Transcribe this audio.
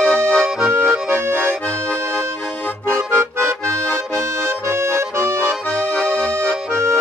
(no speech)